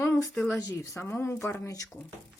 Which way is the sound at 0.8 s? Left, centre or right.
Left.